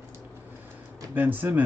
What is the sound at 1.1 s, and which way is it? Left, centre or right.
Speech, right.